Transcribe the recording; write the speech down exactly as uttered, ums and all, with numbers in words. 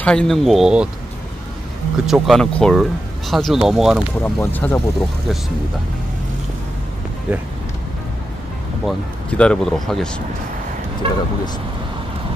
차 있는 곳 그쪽 가는 콜, 파주 넘어가는 콜 한번 찾아보도록 하겠습니다. 예, 한번 기다려 보도록 하겠습니다. 기다려 보겠습니다.